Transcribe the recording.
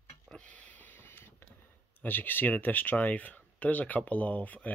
As you can see on the disk drive, there's a couple of